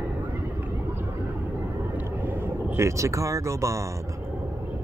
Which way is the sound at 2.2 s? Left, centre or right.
Right.